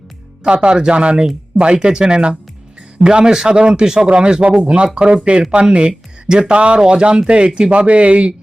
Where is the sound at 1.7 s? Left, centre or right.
Right.